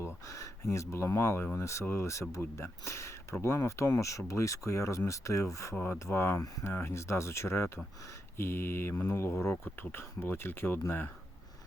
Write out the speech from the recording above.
Гнізд було мало, і вони селилися будь-де. Проблема в тому, що близько я розмістив два гнізда з очерету, і минулого року тут було тільки одне.